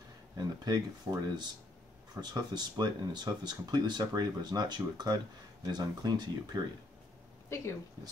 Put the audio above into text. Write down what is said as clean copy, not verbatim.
And the pig, for its hoof is split, and its hoof is completely separated, but is not chewed with cud, and is unclean to you, period. Thank you. Yes.